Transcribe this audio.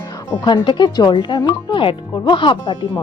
ওখান থেকে জলটা আমি একটু অ্যাড করবো হাফ বাটি।